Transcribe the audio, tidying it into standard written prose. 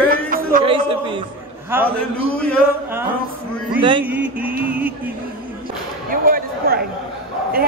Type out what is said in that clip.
Grace and peace. Hallelujah, I'm free. Thank you. Your word is pray.